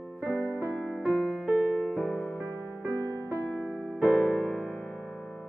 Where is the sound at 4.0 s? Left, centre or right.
Centre.